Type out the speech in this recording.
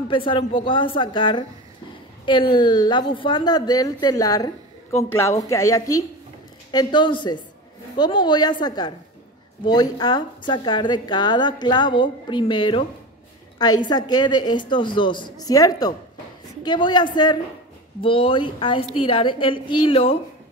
Empezar un poco a sacar la bufanda del telar con clavos que hay aquí. Entonces, ¿cómo voy a sacar? Voy a sacar de cada clavo primero. Ahí saqué de estos dos, ¿cierto? ¿Qué voy a hacer? Voy a estirar el hilo.